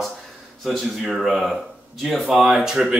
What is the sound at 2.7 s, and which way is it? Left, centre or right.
Speech, centre.